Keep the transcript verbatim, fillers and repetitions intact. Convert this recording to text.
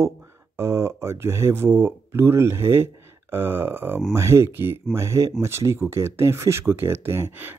जो है वो प्लूरल है महे की, महे मछली को कहते हैं, फ़िश को कहते हैं।